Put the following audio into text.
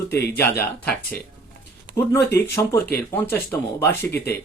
শুরুতেই যা যা থাকছে। কূটনৈতিক সম্পর্কের 50তম বার্ষিকীতে।